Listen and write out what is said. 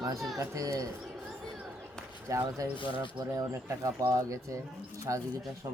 মানুষের কাছে চাওয়াচাওয়ি করার পরে অনেক টাকা পাওয়া গেছে। সহযোগিতা।